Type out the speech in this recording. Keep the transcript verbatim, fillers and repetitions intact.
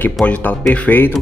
Que pode estar perfeito.